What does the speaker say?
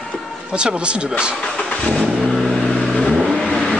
Let's have a listen to this.